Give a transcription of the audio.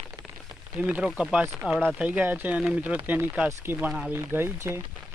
તે મિત્રો, કપાસ આવડા થઈ ગયા છે અને મિત્રો, તેની કાસકી પણ આવી ગઈ છે.